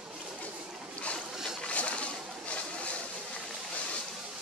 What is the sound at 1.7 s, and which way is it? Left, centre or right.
Pigeon, left.